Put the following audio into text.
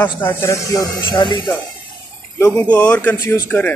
रास्ता है तरक्की और खुशहाली का। लोगों को और कंफ्यूज कर रहे हैं।